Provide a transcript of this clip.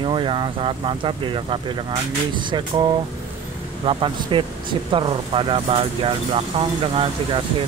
Yang sangat mantap, dilengkapi dengan Niseko 8 speed shifter pada bagian belakang dengan 3